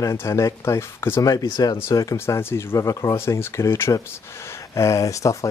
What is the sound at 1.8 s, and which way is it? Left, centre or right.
Speech, left.